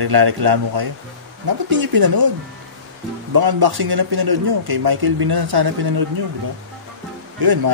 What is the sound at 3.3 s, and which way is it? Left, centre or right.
Speech, right.